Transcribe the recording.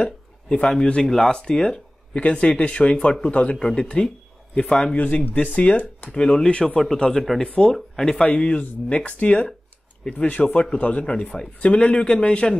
If I'm using last year, you can see it is showing for 2023. If I'm using this year, it will only show for 2024. And if I use next year, it will show for 2025. Similarly, you can mention